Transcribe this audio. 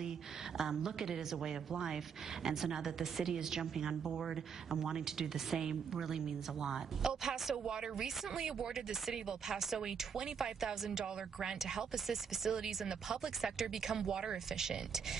Look at it as a way of life, and so now that the city is jumping on board and wanting to do the same really means a lot. El Paso Water recently awarded the city of El Paso a $25,000 grant to help assist facilities in the public sector become water efficient.